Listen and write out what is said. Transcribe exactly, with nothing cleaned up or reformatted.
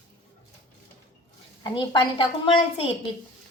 आणि पाणी टाकून मळायचं हे पीठ.